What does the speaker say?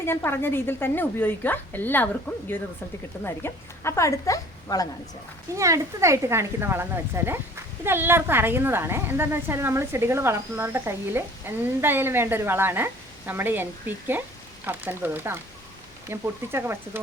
ഞാൻ പറഞ്ഞ രീതിയിൽ തന്നെ ഉപയോഗിക്കുക, എല്ലാവർക്കും ഈ ഒരു റിസൾട്ട് കിട്ടുന്നതായിരിക്കും. അപ്പോൾ അടുത്ത വളം കാണിച്ചു തരാം. ഇനി അടുത്തതായിട്ട് കാണിക്കുന്ന വളം എന്ന് വെച്ചാൽ ഇതെല്ലാവർക്കും അറിയുന്നതാണ്. എന്താണെന്ന് വെച്ചാൽ നമ്മൾ ചെടികൾ വളർത്തുന്നവരുടെ കയ്യിൽ എന്തായാലും വേണ്ട ഒരു വളമാണ് നമ്മുടെ NPK 19 കേട്ടോ. ഞാൻ പൊട്ടിച്ചൊക്കെ വെച്ചത്.